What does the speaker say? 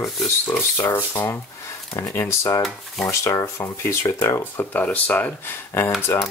With this little styrofoam, and inside more styrofoam piece right there. We'll put that aside. And